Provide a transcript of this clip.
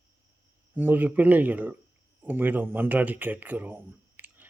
உமது பிள்ளைகள் உம்மிடம் மன்றாடி கேட்கிறோம்.